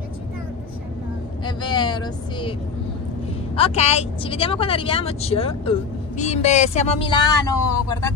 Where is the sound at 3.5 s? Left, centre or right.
Centre.